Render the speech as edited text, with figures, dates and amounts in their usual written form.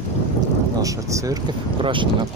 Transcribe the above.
Наша церковь украшена.